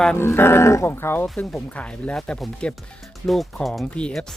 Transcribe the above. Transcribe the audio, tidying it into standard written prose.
ก็เป็นลูกของเขาซึ่งผมขายไปแล้ว แต่ผมเก็บลูกของ PF